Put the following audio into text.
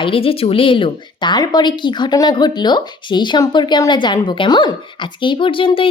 বাইরে যে চলে এলো, তারপরে কি ঘটনা ঘটলো সেই সম্পর্কে আমরা জানবো, কেমন? আজকে এই পর্যন্তই।